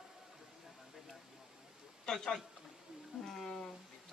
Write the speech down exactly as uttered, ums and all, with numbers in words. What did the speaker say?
ចុយចុយ។